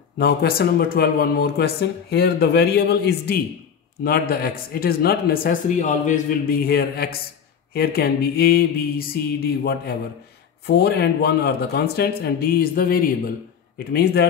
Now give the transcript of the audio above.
Now question number 12, one more question. Here the variable is d, not the x. It is not necessary always will be here x. Here can be a, b, c, d, whatever. 4 and 1 are the constants and d is the variable. It means that